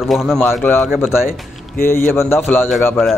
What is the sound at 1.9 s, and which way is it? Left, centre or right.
Speech, left.